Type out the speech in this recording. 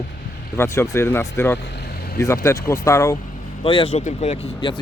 2011 rok i z apteczką starą. To jeżdżą tylko jacyś.